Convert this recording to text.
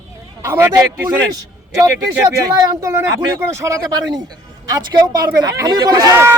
আমাদের পুলিশ 24শে জুলাই আন্দোলনে গুলি করে সরাতে পারেনি, আজকেও পারবে না। আমি বলেছি।